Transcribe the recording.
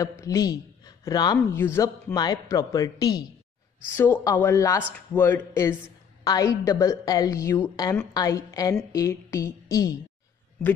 Ram use up my property. So our last word is ILLUMINATE, which